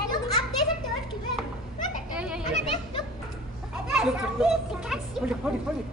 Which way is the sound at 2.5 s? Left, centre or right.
Left.